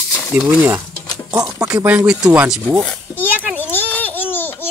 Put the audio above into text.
Ibunya. Kok pakai bayang gituan sih, Bu? Iya kan ini.